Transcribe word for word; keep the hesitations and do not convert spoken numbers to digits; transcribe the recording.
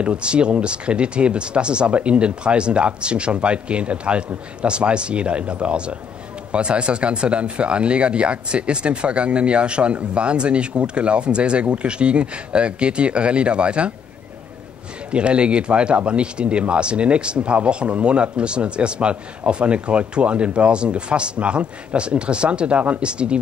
Reduzierung des Kredithebels. Das ist aber in den Preisen der Aktien schon weitgehend enthalten. Das weiß jeder in der Börse. Was heißt das Ganze dann für Anleger? Die Aktie ist im vergangenen Jahr schon wahnsinnig gut gelaufen, sehr, sehr gut gestiegen. Äh, geht die Rallye da weiter? Die Rallye geht weiter, aber nicht in dem Maß. In den nächsten paar Wochen und Monaten müssen wir uns erstmal auf eine Korrektur an den Börsen gefasst machen. Das Interessante daran ist die